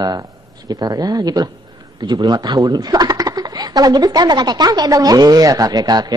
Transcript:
Sekitar ya gitulah, 75 tahun. Kalau gitu sekarang udah kakek-kakek dong ya? Iya, kakek-kakek.